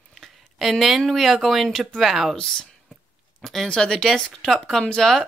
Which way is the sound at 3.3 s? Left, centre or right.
Centre.